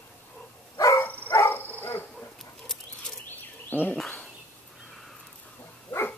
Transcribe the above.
Oh.